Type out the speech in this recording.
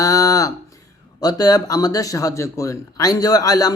অতএব আমাদের সাহায্য করুন। আইন জবর আলাম।